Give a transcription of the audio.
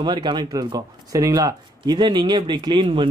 மாதிரி கனெக்டர் இருக்கும், சரிங்களா? இதை நீங்கள் இப்படி க்ளீன் பண்ணி.